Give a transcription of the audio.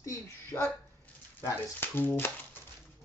Steve Shutt. That is cool.